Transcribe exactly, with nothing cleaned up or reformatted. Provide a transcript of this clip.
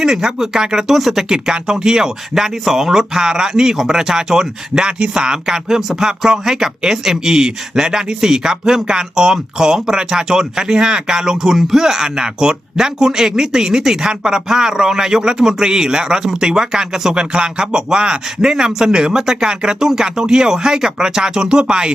ที่หนึ่งครับคือการกระตุ้นเศรษฐกิจการท่องเที่ยว ด้านที่ สอง ลดภาระหนี้ของประชาชน ด้านที่ สาม การเพิ่มสภาพคล่องให้กับ เอส เอ็ม อี และด้านที่สี่ครับเพิ่มการออมของประชาชน ด้านที่ ห้า การลงทุนเพื่ออนาคต ด้านคุณเอกนิตินิติทัณฑ์ประภาสรองนายกรัฐมนตรี และรัฐมนตรีว่าการกระทรวงการคลังครับบอกว่าได้นำเสนอมาตรการกระตุ้นการท่องเที่ยวให้กับประชาชนทั่วไป